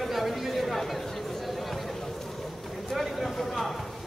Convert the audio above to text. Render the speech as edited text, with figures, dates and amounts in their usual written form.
Vení medio acá. Entrá y transformá.